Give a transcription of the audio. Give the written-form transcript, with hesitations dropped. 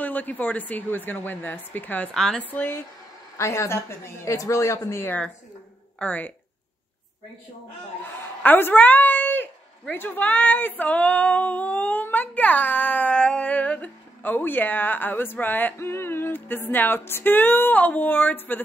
Looking forward to see who is going to win this because honestly, it's up in the air. It's really up in the air. All right. Rachel Weisz. I was right! Rachel Weisz! Oh my God. Oh yeah, I was right. This is now 2 awards for the